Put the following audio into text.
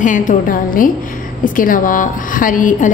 हैं तो डाल लें। इसके अलावा हरी।